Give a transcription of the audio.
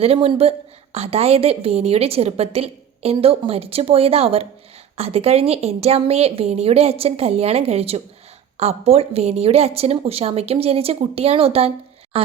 മുൻപ്, അതായത് വേണിയുടെ ചെറുപ്പത്തിൽ എന്തോ മരിച്ചു പോയതാ അവർ. അത് കഴിഞ്ഞ് എന്റെ അമ്മയെ വേണിയുടെ അച്ഛൻ കല്യാണം കഴിച്ചു. അപ്പോൾ വേണിയുടെ അച്ഛനും ഉഷാമ്മയ്ക്കും ജനിച്ച കുട്ടിയാണോ താൻ?